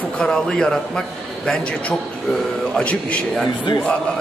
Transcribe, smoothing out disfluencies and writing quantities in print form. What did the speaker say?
Fukaralığı yaratmak bence çok acı bir şey. Yani bu